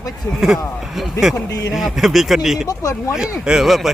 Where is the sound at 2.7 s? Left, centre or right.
Left.